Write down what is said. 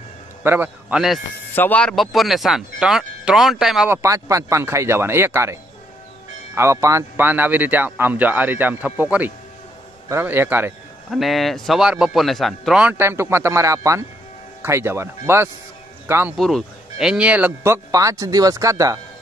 બરાબર? અને સવાર, બપોર ને સાંજ ત્રણ ત્રણ ટાઈમ આવા પાંચ પાંચ પાન ખાઈ જવાના એક હારે. આવા પાંચ પાન આવી રીતે આમ જો આ રીતે આમ થપ્પો કરી, બરાબર, એક હારે. અને સવાર, બપોર ને સાંજ ત્રણ ટાઈમ ટૂંકમાં તમારે આ પાન ખાઈ જવાના, બસ કામ પૂરું. એને લગભગ 5 દિવસ ખાધા.